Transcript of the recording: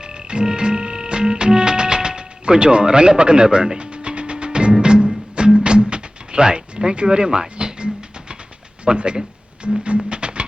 కొంచెం రంగ పక్కన నిలబడండి. Right, thank you very much. One second.